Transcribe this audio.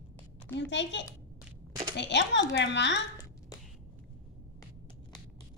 You gonna take it? Say Elmo, Grandma.